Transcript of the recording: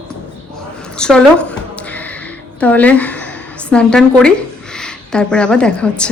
চলো তাহলে স্নান টান করি, তারপরে আবার দেখা হচ্ছে।